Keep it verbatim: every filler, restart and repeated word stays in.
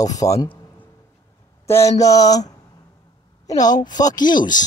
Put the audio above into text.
fun, then, uh, you know, fuck yous.